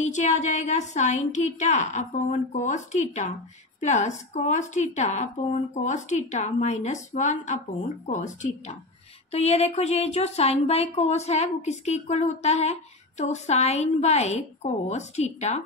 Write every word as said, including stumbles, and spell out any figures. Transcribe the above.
नीचे आ जाएगा sine theta upon cos theta plus cos theta upon cos theta minus one upon cos theta. तो ये देखो, ये जो sign by cos है वो किसके इक्वल होता है, तो sine by cos theta.